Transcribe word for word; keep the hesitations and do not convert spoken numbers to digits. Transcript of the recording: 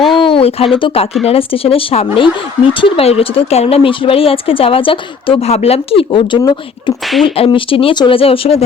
ও এখানে তো কাকিনাড়া স্টেশনের সামনেই মিঠির বাড়ি রয়েছে, তো কেননা মিঠির বাড়ি আজকে যাওয়া যাক। তো ভাবলাম কি ওর জন্য একটু ফুল আর মিষ্টি নিয়ে চলে যায়, ওর সঙ্গে।